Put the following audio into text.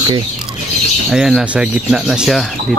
Okay. Ayan, nasa gitna na siya. Dito.